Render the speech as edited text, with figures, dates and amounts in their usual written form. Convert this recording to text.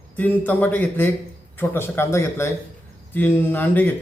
3 टमाटे घेतले, एक छोटासा कांदा घेतला आहे, 3 अंडे घेतले.